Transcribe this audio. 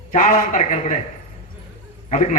ಚಾಳ ಅಂತಾರೆ ಕೆಲವು ಕಡೆ. ಅದಕ್ಕೆ.